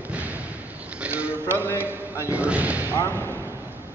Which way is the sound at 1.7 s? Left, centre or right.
Right.